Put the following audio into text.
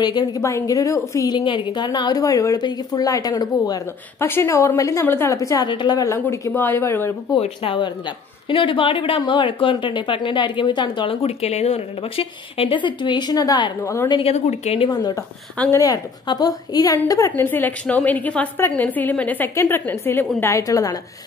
എനിക്ക് ഭയങ്കര ഒരു ഫീലിംഗ് ആയിരിക്കും. കാരണം ആ ഒരു വഴുവഴുപ്പ് എനിക്ക് ഫുള്ളായിട്ട് അങ്ങോട്ട് പോകുമായിരുന്നു. പക്ഷേ നോർമലി നമ്മൾ തിളപ്പിച്ചാറിയിട്ടുള്ള വെള്ളം കുടിക്കുമ്പോൾ ആ ഒരു വഴുവഴുപ്പ് പോയിട്ടുണ്ടാവുമായിരുന്നില്ല. പിന്നെ ഒരുപാട് ഇവിടെ അമ്മ വഴക്ക് പറഞ്ഞിട്ടുണ്ട്, പ്രഗ്നന്റ് ആയിരിക്കുമ്പോൾ ഈ തണുത്തോളം കുടിക്കലേന്ന് പറഞ്ഞിട്ടുണ്ട്. പക്ഷെ എൻ്റെ സിറ്റുവേഷൻ അതായിരുന്നു, അതുകൊണ്ട് എനിക്കത് കുടിക്കേണ്ടി വന്നു കേട്ടോ. അങ്ങനെയായിരുന്നു. അപ്പോൾ ഈ രണ്ട് പ്രഗ്നൻസി ലക്ഷണവും എനിക്ക് ഫസ്റ്റ് പ്രഗ്നൻസിയിലും എൻ്റെ സെക്കൻഡ് പ്രഗ്നൻസിയിലും ഉണ്ടായിട്ടുള്ളതാണ്.